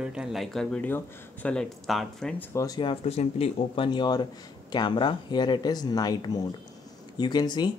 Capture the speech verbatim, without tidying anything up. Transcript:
And like our video. So let's start friends. First you have to simply open your camera. Here it is night mode. You can see.